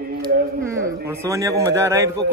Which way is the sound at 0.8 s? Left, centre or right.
Centre.